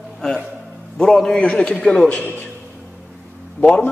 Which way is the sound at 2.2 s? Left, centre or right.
Left.